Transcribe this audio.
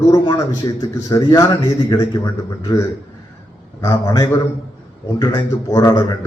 கொடூரமான விஷயத்துக்கு சரியான நீதி கிடைக்க வேண்டும் என்று நாம் அனைவரும் ஒன்றிணைந்து போராட வேண்டும்.